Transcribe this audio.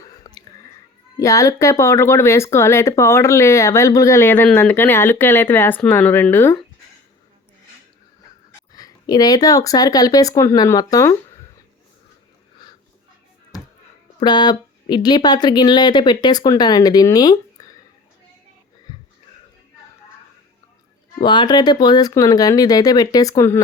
యాలుక్కాయ powder కూడా వేసుకోవాలి. అయితే పౌడర్ అవైలబుల్గా లేదండి, అందుకని యాలుక్కాయలు అయితే వేస్తున్నాను 2. ఇదైతే ఒకసారి కలిపేసుకుంటున్నాను మొత్తం. ఇప్పుడు ఆ ఇడ్లీ పాత్ర గిన్నెలో అయితే పెట్టేసుకుంటానండి దీన్ని. వాటర్ అయితే పోసేసుకున్నాను కానీ ఇదైతే పెట్టేసుకుంటున్నాను.